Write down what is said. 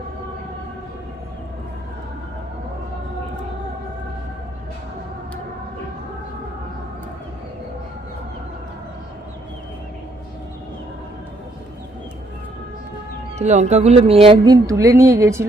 তো লঙ্কাগুলো মেয়ে একদিন তুলে নিয়ে গেছিল।